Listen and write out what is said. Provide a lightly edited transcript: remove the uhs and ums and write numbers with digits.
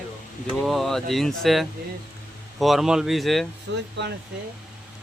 જુઓ, આ જીન્સ છે, ફોર્મલ બી છે. શૂઝ પણ છે.